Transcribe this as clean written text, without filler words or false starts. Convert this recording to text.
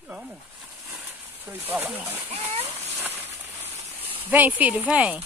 Não, amor. Deixa eu ir pra lá. Vem, filho, vem.